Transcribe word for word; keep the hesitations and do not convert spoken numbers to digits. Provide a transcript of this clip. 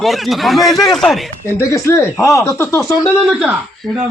আমি এসে গেছিলাম। এনতে গেছলে? হ্যাঁ। তো তো তোর সন্ডে লেলো কা? এটা।